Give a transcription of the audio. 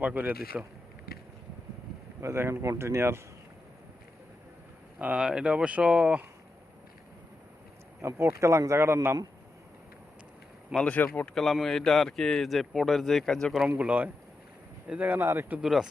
করে দিত। ওই দেখেন কন্টেনার। এটা অবশ্য পোর্ট কেলাং জায়গাটার নাম, মালয়েশিয়ার পোর্ট কেলাং। এটা আর কি যে পোর্টের যে কার্যক্রমগুলো হয় এই জায়গা না, আর একটু দূর আছে।